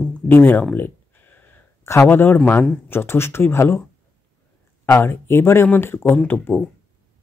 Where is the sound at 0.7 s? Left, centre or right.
Left.